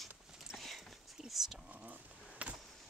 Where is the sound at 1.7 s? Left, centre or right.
Right.